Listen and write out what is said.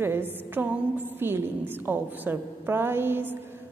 Strong feelings of surprise.